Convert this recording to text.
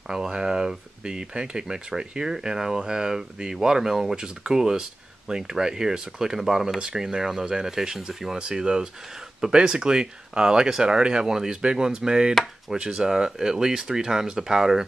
I will have the pancake mix right here, and I will have the watermelon, which is the coolest, linked right here. So click in the bottom of the screen there on those annotations if you want to see those. But basically, like I said, I already have one of these big ones made, which is at least 3 times the powder.